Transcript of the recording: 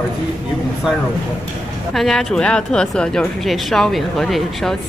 鸡，一共35。他家主要特色就是这烧饼和这烧。